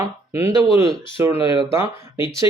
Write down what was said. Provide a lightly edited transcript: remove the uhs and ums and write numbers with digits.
இந்த ஒரு சூழ்நிலையில தான் நிச்சயம்.